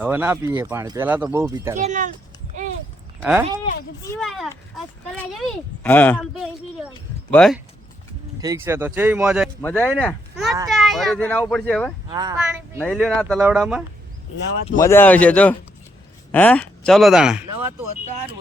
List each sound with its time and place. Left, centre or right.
0.0 s speech: centre
1.7 s speech: right
3.2 s speech: centre
8.4 s speech: centre
12.0 s speech: centre
12.8 s speech: centre
14.8 s speech: centre